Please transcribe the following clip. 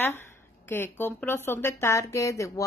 Que compro son de Target, de